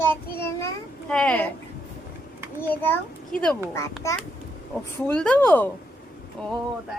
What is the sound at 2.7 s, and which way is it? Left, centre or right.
Speech, centre.